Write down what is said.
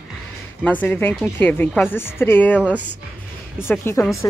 Mas ele vem com o quê? Vem com as estrelas. Isso aqui que eu não sei.